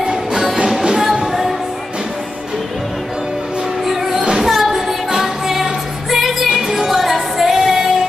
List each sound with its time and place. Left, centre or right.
0.0 s music: right
1.2 s music: centre
3.8 s music: centre